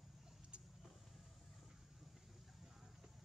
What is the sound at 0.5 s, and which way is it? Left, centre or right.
Vehicle, right.